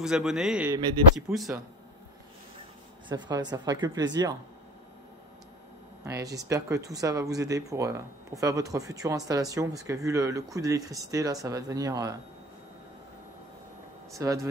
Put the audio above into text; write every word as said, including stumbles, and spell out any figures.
Vous abonner et mettre des petits pouces. Ça fera, ça fera que plaisir. Et j'espère que tout ça va vous aider pour, euh, pour faire votre future installation, parce que vu le, le coût de l'électricité, là, ça va devenir, euh, ça va devenir